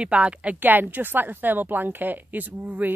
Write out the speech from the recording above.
Bag, again, just like the thermal blanket, is really